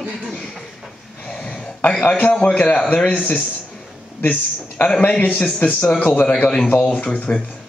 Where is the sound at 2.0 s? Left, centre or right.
Left.